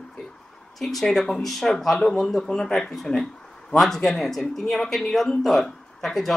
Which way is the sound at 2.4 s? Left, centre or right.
Centre.